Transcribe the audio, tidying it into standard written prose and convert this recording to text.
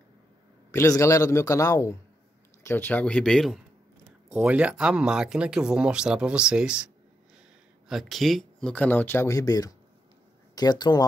Beleza, galera do meu canal, que é o Thiago Ribeiro. Olha a máquina que eu vou mostrar para vocês aqui no canal Thiago Ribeiro. Ketron.